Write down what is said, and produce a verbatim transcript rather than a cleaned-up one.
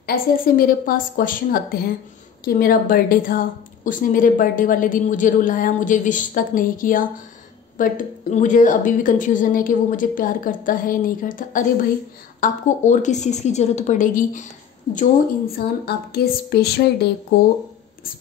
ऐसे ऐसे मेरे पास क्वेश्चन आते हैं कि मेरा बर्थडे था, उसने मेरे बर्थडे वाले दिन मुझे रुलाया, मुझे विश तक नहीं किया, बट मुझे अभी भी कंफ्यूजन है कि वो मुझे प्यार करता है नहीं करता। अरे भाई, आपको और किस चीज़ की ज़रूरत पड़ेगी? जो इंसान आपके स्पेशल डे को।